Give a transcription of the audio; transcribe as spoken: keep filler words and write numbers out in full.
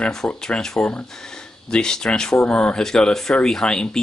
transformer. This transformer has got a very high impedance.